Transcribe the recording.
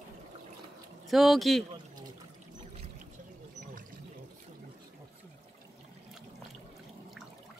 저기.